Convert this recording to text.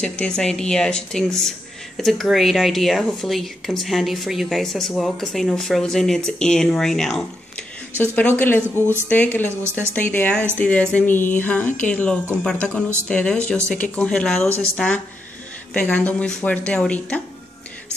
This idea, she thinks it's a great idea. Hopefully it comes handy for you guys as well, because I know frozen it's in right now. So espero que les guste esta idea. Esta idea es de mi hija, que lo comparta con ustedes. Yo sé que congelados está pegando muy fuerte ahorita.